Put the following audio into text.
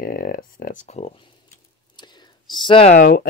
Yes, that's cool. So,